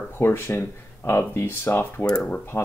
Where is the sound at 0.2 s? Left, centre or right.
Left.